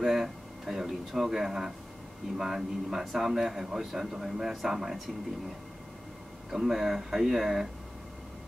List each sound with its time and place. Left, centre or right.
0.0 s speech: centre
6.5 s speech: centre